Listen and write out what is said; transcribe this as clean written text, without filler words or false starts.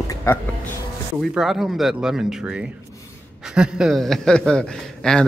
Couch. We brought home that lemon tree. And